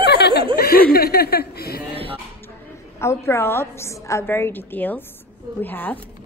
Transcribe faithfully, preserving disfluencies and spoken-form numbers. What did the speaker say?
Our props are very details. We have.